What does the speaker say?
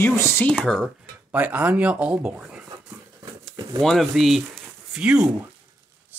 You See Her by Ania Ahlborn. One of the few